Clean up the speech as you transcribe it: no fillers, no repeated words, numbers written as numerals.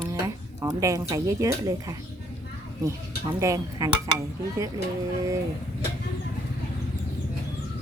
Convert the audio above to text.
นะหอมแดงใส่เยอะๆเลยค่ะ นี่หอมแดงหั่นใส่เยอะๆเลย